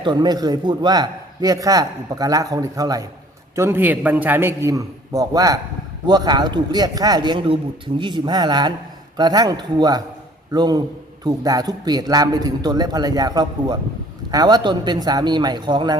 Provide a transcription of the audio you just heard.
ตนไม่เคยพูดว่าเรียกค่าอุปการะของเด็กเท่าไหร่ จนเพจบัญชาเมฆยิมบอกว่าบัวขาวถูกเรียกค่าเลี้ยงดูบุตรถึง 25 ล้าน กระทั่งทัวร์ ลงถูกด่าทุกเพจลามไปถึงตนและภรรยาครอบครัว หาว่าตนเป็นสามีใหม่ของนาง